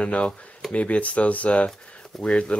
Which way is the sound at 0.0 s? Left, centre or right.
Left.